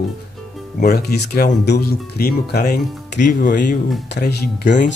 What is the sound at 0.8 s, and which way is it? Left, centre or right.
Speech, left.